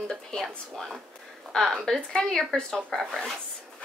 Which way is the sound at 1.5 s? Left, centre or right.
Centre.